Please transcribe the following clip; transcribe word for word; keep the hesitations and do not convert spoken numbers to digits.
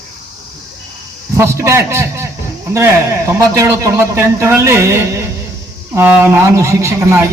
First batch ಅಂದರೆ ತೊಂಬತ್ತೇಳು ತೊಂಬತ್ತೆಂಟರಲ್ಲಿ ಆ, ನಾನು ಶಿಕ್ಷಕನಾಗಿ.